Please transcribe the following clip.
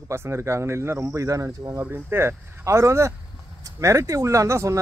பசங்க இருக்காங்கன்னு, இல்லைன்னா ரொம்ப இதாக நினச்சிக்குவாங்க அப்படின்ட்டு அவர் வந்து மிரட்டி உள்ளான்னு தான் சொன்னார்.